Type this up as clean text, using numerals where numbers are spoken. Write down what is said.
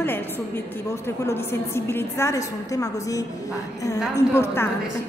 Qual è il suo obiettivo, oltre quello di sensibilizzare su un tema così importante?